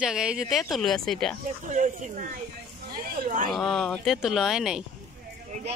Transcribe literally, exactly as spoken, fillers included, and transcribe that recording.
জায়গায় এই যে তেঁতুল গাছ, এটা ও তেঁতুল হয় নাই।